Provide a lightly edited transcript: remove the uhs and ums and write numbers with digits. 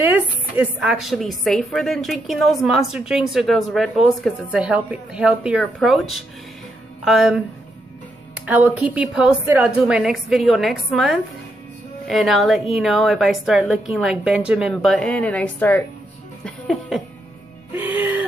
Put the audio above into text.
This is actually safer than drinking those monster drinks or those Red Bulls because it's a healthier approach. I will keep you posted. I'll do my next video next month, and I'll let you know if I start looking like Benjamin Button and I start.